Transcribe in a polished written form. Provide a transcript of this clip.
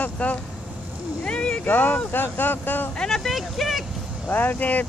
Go. There you go. Go, go, go, go. And a big kick. Well, there.